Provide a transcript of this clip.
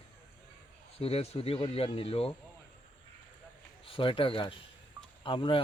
চুরে চুরি করিয়া নিল 6টা গাছ। আমরা।